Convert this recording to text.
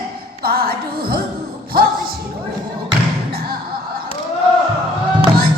빠르 벗이로구나.